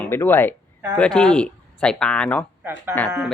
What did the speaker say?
ไปด้วย เพื่อที่ใส่ปลาเนาะ ใส่ปลา เตรียม